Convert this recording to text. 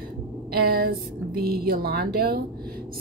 as the Yolondo.